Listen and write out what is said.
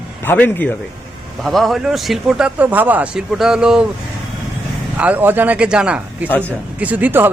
ভাবেন কিভাবে? ভাবা হলো শিল্পটা তো ভাবা, শিল্পটা হলো অজানাকে জানা, কিছু কিছু দিতে হবে।